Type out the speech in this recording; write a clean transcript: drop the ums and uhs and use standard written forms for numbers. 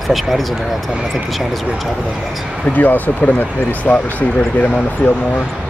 Fresh bodies in there all the time, and I think Deshaun does a great job with those guys. Could you also put him at maybe slot receiver to get him on the field more?